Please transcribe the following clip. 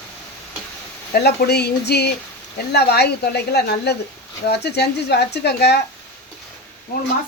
வெள்ளைப்பூடு, இஞ்சி எல்லாம் வாயு தொல்லைக்கெல்லாம் நல்லது. இதை வச்சு செஞ்சு வச்சுக்கோங்க. 3 மாதம்.